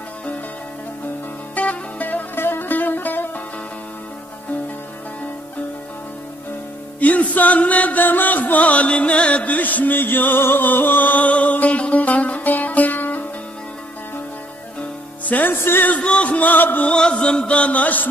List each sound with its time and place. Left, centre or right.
1.5 s music: left
2.3 s music: left
7.0 s music: left
15.2 s music: left
15.5 s music: left
15.9 s music: left
16.8 s chant: left